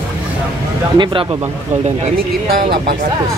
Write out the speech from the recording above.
Ini berapa Bang Golden Red? Ini kita 800.